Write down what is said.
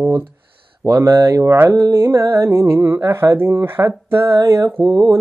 وما يعلمان من أحد حتى يقولا.